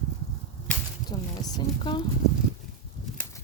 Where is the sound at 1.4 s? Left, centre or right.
Centre.